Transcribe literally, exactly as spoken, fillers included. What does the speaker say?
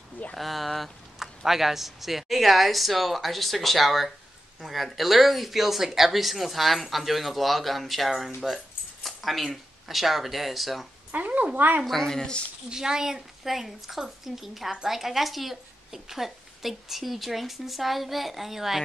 Yeah. Uh, bye guys. See ya. Hey guys, so I just took a shower. Oh my god, it literally feels like every single time I'm doing a vlog, I'm showering, but I mean, I shower every day, so. I don't know why I'm wearing Cleanliness. this giant thing. It's called a thinking cap. Like, I guess you like put like two drinks inside of it and you like.